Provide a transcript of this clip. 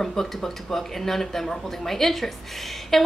From book to book to book, and none of them are holding my interest. And